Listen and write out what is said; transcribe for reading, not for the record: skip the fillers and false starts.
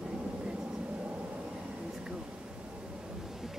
Let's go.